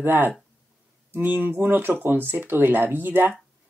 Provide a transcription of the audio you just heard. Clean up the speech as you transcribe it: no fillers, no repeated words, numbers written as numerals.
Ningún otro concepto de la vida.